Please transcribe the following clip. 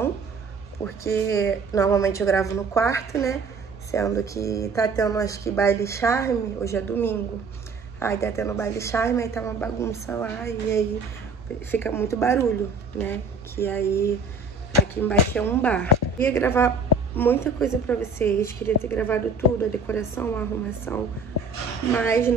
Porque normalmente eu gravo no quarto, né? Sendo que tá tendo, acho que baile charme, hoje é domingo. Aí tá tendo baile charme, aí tá uma bagunça lá e aí fica muito barulho, né? Que aí aqui embaixo é um bar. Ia gravar muita coisa pra vocês, queria ter gravado tudo, a decoração, a arrumação, mas